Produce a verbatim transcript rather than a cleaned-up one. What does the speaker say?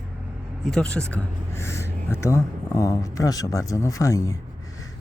I to wszystko. A to? O, proszę bardzo, no fajnie.